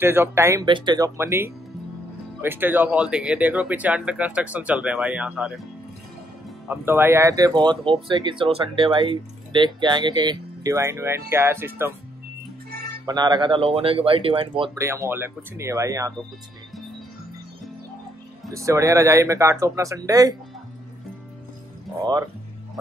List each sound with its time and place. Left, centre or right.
0.0 s speech: centre
6.7 s speech: centre
12.7 s music: right
13.0 s speech: centre
18.5 s speech: centre